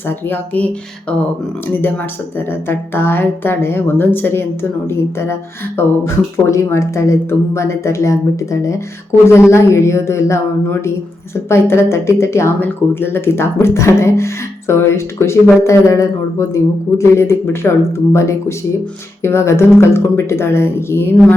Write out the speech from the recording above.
ಸರಿಯಾಗಿ ನಿದ್ದೆ ಮಾಡಿಸೋ ಥರ ತಟ್ತಾ ಇರ್ತಾಳೆ. ಒಂದೊಂದು ಸರಿ ಅಂತೂ ನೋಡಿ ಈ ಥರ ಪೋಲಿ ಮಾಡ್ತಾಳೆ, ತುಂಬಾ ತರಲೆ ಆಗಿಬಿಟ್ಟಿದ್ದಾಳೆ. ಕೂದಲೆಲ್ಲ ಎಳೆಯೋದು ಎಲ್ಲ ನೋಡಿ ಸ್ವಲ್ಪ ಈ ಥರ ತಟ್ಟಿ ತಟ್ಟಿ ಆಮೇಲೆ ಕೂದಲೆಲ್ಲ ಕಿತ್ತಾಕ್ಬಿಡ್ತಾಳೆ. ಸೊ ಎಷ್ಟು ಖುಷಿ ಪಡ್ತಾ ಇದ್ದಾಳೆ ನೋಡ್ಬೋದು ನೀವು. ಕೂದಲು ಎಳೆಯೋದಕ್ಕೆ ಬಿಟ್ಟರೆ ಅವಳಿಗೆ ತುಂಬಾ ಖುಷಿ. ಇವಾಗ ಅದನ್ನು ಕಲ್ತ್ಕೊಂಡ್ಬಿಟ್ಟಿದ್ದಾಳೆ. ಏನು.